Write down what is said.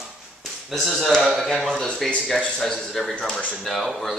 This is, again, one of those basic exercises that every drummer should know, or at